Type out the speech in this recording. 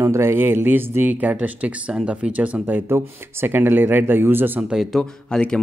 ಅಂದರೆ A, list the characteristics and the features ಅಂತ ಇತ್ತು. ಸೆಕೆಂಡಲ್ಲಿ right the uses ಅಂತ ಇತ್ತು. ಅದಕ್ಕೆ.